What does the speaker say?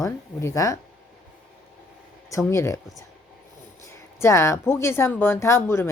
우리가 정리를 해보자. 자, 보기 3번 다음 물음에.